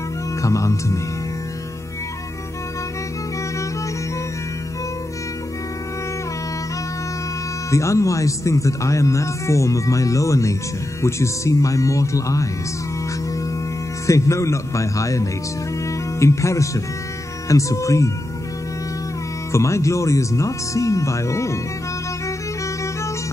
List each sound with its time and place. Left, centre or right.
0.4 s speech: left
7.7 s speech: left
14.0 s speech: left
19.5 s speech: left